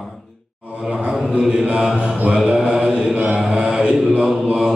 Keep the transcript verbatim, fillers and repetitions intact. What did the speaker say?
Alhamdulillah wa la ilaha illallah.